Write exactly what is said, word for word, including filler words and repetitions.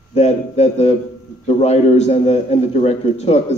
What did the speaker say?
that, that the, the writers and the, and the director took.